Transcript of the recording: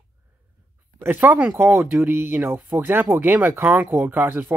It's far from Call of Duty, you know, for example, a game like Concord costs